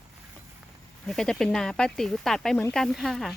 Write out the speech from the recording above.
นี่ก็จะเป็นนาป้าติ๋วตัดไปเหมือนกันค่ะ